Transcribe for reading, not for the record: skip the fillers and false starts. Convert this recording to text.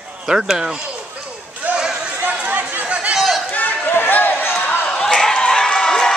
Third down.